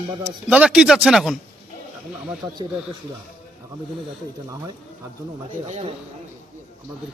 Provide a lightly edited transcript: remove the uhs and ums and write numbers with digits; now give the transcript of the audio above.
দাদা, কি চাচ্ছেন এখন? এখন আমরা চাচ্ছি এটা একটা সুরাহা, আগামী দিনে যাতে এটা না হয় তার জন্য ওনাকে আজকে আমাদের।